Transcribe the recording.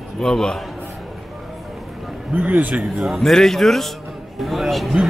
Baba. Bükreş'e gidiyoruz. Nereye gidiyoruz?